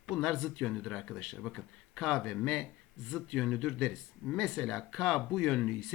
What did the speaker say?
Bunlar zıt yönlüdür arkadaşlar. Bakın K ve M zıt yönlüdür deriz. Mesela K bu yönlü ise